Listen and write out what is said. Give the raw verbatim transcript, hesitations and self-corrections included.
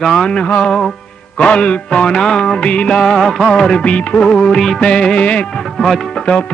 গান হওক কল্পনা বিলাসৰ বিপৰীতে সত্য।